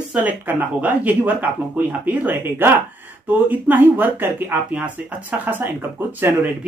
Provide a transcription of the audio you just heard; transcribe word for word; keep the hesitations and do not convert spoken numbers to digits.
Select करना होगा। यही वर्क आप लोगों को यहाँ पे रहेगा। तो इतना ही वर्क करके आप यहाँ से अच्छा खासा इनकम को जनरेट भी।